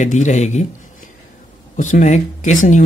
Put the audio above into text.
दी रहेगी, उसमें किस न्यूज़।